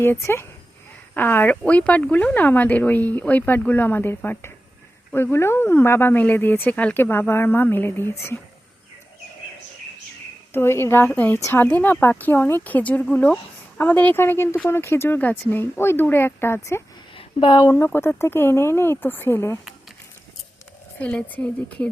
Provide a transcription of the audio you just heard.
দিয়েছে। আর ওই পাটগুলো না আমাদের, ওই পাটগুলো আমাদের পাট, ওইগুলো বাবা মেলে দিয়েছে কালকে, বাবা আর মা মেলে দিয়েছে। তো এই ছাদে না পাখি অনেক খেজুরগুলো, আমাদের এখানে কিন্তু কোনো খেজুর গাছ নেই, ওই দূরে একটা আছে, বা অন্য কোথার থেকে এনে এনে এই তো ফেলেছে। এই যে।